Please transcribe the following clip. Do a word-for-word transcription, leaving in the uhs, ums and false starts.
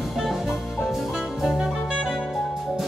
(no speech)